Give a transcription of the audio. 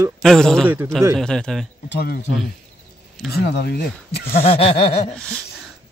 Hey, utha, utha, utha, utha, utha. Uthabi, uthabi. Bishi nadalibi de.